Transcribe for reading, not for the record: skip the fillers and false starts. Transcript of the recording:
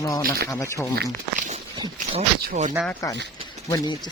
นอกนะคะ มาชม โอ้โชว์หน้าก่อน วันนี้จะ